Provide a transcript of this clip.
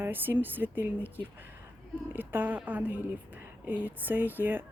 Сім світильників та ангелів. І це є.